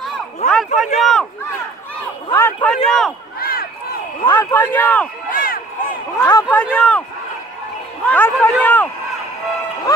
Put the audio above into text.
Ras le pognon! Ras le pognon! Ras le pognon! Ras le pognon! Ras le pognon!